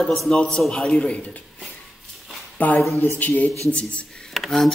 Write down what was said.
Was not so highly rated by the ESG agencies. And